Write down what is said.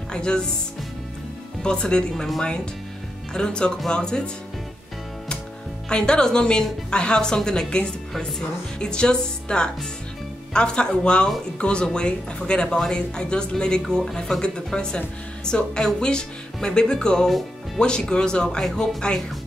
I just bottled it in my mind. I don't talk about it. And that does not mean I have something against the person. It's just that after a while, it goes away. I forget about it. I just let it go and I forget the person. So I wish my baby girl, when she grows up, I hope I